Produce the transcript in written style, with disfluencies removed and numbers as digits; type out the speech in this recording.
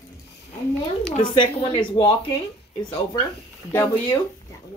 And then The second one is walking. It's over. W.